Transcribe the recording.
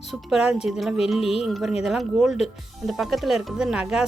சூப்பராக இருந்துச்சு. இதெல்லாம் வெள்ளி. இங்கே பாருங்கள், இதெல்லாம் கோல்டு. அந்த பக்கத்தில் இருக்கிறது.